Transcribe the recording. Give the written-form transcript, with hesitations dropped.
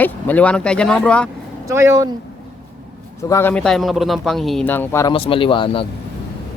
Okay, maliwanag tayo dyan mga bro ha. So ngayon, so gagamit tayo mga bro ng panghinang para mas maliwanag.